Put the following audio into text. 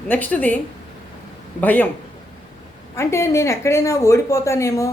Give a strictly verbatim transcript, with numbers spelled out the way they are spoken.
నెక్స్ట్ది భయం. అంటే నేను ఎక్కడైనా ఓడిపోతానేమో.